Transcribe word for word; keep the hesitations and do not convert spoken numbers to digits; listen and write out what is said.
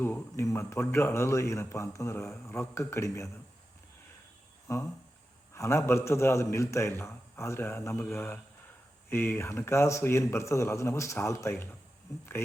ನಿಮ್ಮ ದೊಡ್ಡ ಅಳಲು ಏನಪ್ಪ ಅಂತಂದ್ರೆ ರೊಕ್ಕ ಕಡಿಮೆ ಅದ. ಹಣ ಬರ್ತದೆ, ಅದು ನಿಲ್ತಾ ಇಲ್ಲ. ಆದ್ರೆ ನಮಗೆ ಈ ಹಣಕಾಸು ಏನು ಬರ್ತದಲ್ಲ, ಅದು ನಮಗೆ ಸಾಲ್ತಾ ಇಲ್ಲ. ಕೈ.